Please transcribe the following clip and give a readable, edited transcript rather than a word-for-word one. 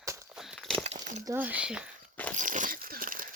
Дальше.